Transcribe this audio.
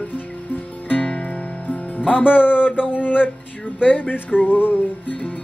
Mama, don't let your babies grow up.